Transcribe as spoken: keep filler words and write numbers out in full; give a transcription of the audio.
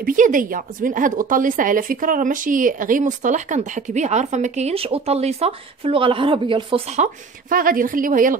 بيديا. زوين هاد اطلسه على فكرة، راه ماشي غير مصطلح كنضحك به، عارفه ما كاينش اطلسه في اللغة العربية الفصحى، فغادي نخليوها هي.